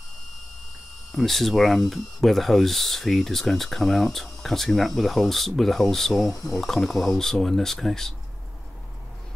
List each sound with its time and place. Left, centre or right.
1.1 s speech: centre
6.3 s speech: left
6.6 s speech: centre